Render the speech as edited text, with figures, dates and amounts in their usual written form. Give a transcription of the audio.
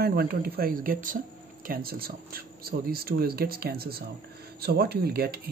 And 125 gets cancels out. So these two is gets cancels out. So what you will get